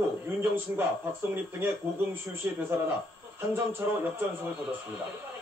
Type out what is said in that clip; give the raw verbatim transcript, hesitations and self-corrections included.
윤경신과 박성립 등의 고공슛이 되살아나 한 점 차로 역전승을 거뒀습니다.